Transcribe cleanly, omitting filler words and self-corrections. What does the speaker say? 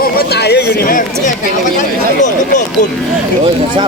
มาตายอยู่นี่แม่ ตำรวจ ตำรวจคุณ โอ้ย